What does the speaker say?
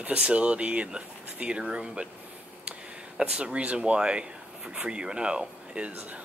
Facility and the theater room, but that's the reason why for UNO is.